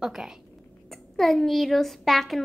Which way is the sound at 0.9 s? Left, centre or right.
Centre.